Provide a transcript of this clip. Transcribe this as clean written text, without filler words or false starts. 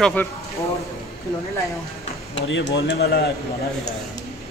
Offer और खिलौने लाए हूँ। और ये बोलने वाला खिलौना भी लाया।